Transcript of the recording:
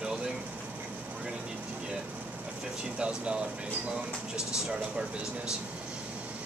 Building, we're going to need to get a $15,000 bank loan just to start up our business.